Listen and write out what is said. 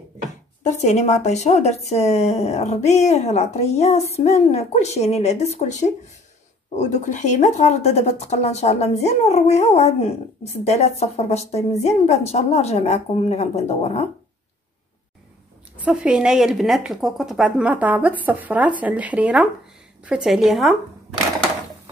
درت يعني مطيشه ودرت الربيع، العطريه، السمن، كلشي يعني العدس كلشي، ودوك الحيمات. غنردها دابا تقلى ان شاء الله مزيان ونرويها وعاد نسد عليها تصفر باش طيب مزيان. من بعد ان شاء الله نرجع معكم ملي غنبغي ندورها. صافي هنايا البنات الكوكوط بعد ما طابت صفرات على الحريره، طفيت عليها.